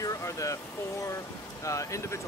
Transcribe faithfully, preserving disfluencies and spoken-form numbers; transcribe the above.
Here are the four uh, individual.